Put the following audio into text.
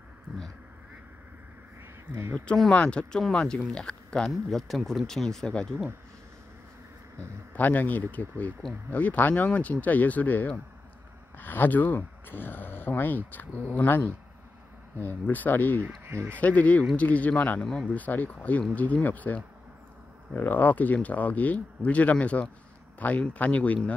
네. 네, 이쪽만 저쪽만 지금 약간 옅은 구름층이 있어 가지고 반영이 이렇게 보이고, 여기 반영은 진짜 예술이에요. 아주 조용하니 차분하니, 물살이, 새들이 움직이지만 않으면 물살이 거의 움직임이 없어요. 이렇게 지금 저기 물질하면서 다니고 있는.